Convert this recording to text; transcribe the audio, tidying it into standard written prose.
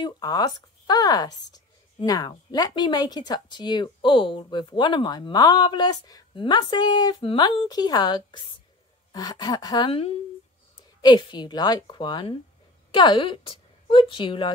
To ask first. Now, let me make it up to you all with one of my marvellous, massive monkey hugs. Ahem. If you'd like one. Goat, would you like